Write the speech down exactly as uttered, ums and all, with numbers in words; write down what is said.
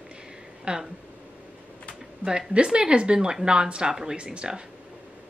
Um, but this man has been like nonstop releasing stuff.